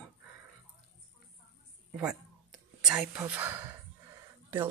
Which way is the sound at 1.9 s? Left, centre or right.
Centre.